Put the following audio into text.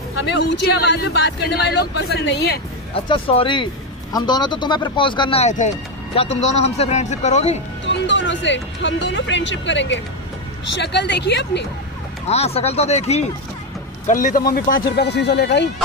हमें ऊंची आवाज में बात करने वाले लोग पसंद नहीं है। अच्छा सॉरी, हम दोनों तो तुम्हें प्रपोज करने आए थे। क्या तुम दोनों हमसे फ्रेंडशिप करोगी? तुम दोनों से हम दोनों फ्रेंडशिप करेंगे। शक्ल देखी है अपनी? हाँ शक्ल तो देखी। कल ही तो मम्मी 5 रुपए का शीशा लेकर आई।